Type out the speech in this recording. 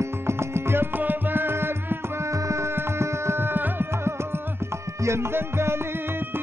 எப்போ வருவாரோ எந்த கலி.